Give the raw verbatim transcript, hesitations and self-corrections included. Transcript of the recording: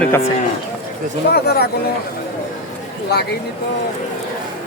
কাছে? বাজার এখনো লাগেনি তো।